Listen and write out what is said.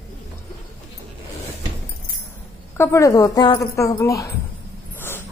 कपड़े धोते हैं तब तक अपने।